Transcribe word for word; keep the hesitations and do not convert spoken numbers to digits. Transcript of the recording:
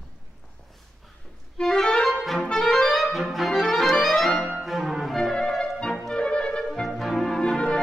(no speech)